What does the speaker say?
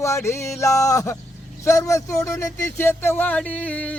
वाडीला सर्व सोडून ती शेतवाडी.